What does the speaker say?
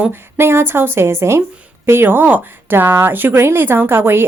260စင်ပြီးတော့ဒါယူကရိန်းလေကြောင်းကာကွယ်ရေး